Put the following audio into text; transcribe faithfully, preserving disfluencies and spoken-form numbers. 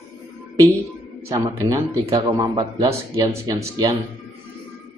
Pi sama dengan tiga koma empat belas sekian sekian sekian.